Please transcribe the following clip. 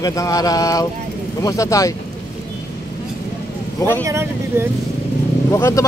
Magandang araw. Kumusta, tay? Mukhang